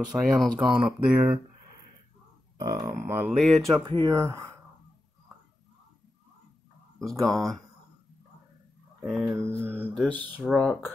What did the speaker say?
Cyano's gone up there. My ledge up here is gone. And this rock